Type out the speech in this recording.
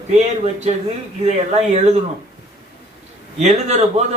பேர் வச்சது, இதையெல்லாம் எழுதணும். எழுதுற போது.